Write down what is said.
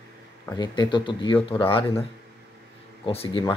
A gente tenta outro dia, outro horário, né? Conseguir.